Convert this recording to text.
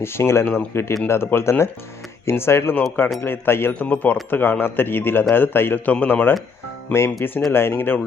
ഫിനിഷിങ്ങിൽ തന്നെ നമുക്ക് കിട്ടിയിട്ടുണ്ട്. അതുപോലെ തന്നെ ഇൻസൈഡിൽ നോക്കുകയാണെങ്കിൽ ഈ തയ്യൽ തുമ്പ് പുറത്ത് കാണാത്ത രീതിയിൽ, അതായത് തയ്യൽ തുമ്പ് നമ്മുടെ മെയിൻ പീസിന്റെ ലൈനിങ്ങിന്റെ.